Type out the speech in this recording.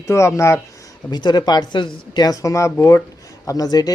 তো আপনার ভিতরে পার্টসের ট্রান্সফর্মার বোর্ড আপনার যেটা।